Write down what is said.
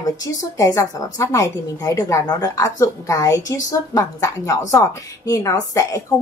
Và chiết xuất cái dòng sản phẩm sắt này thì mình thấy được là nó được áp dụng cái chiết xuất bằng dạng nhỏ giọt nên nó sẽ không.